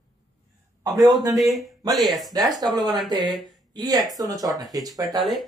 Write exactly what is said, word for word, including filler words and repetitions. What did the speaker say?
అప్పుడు ఏమవుతుందండి, మళ్ళీ yes dash double one అంటే ఈ ఎక్స్ ఉన్న చోట హెచ్ పెట్టాలి.